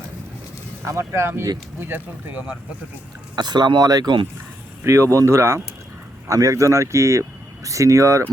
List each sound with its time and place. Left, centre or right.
0.9 s speech: right
3.3 s speech: right
4.8 s speech: right